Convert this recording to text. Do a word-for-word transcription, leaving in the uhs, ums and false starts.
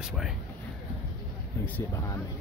This way. You can see it behind me.